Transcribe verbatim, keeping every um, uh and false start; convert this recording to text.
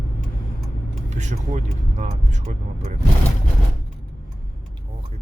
Пішоходів на пішохідному переході. Ох, і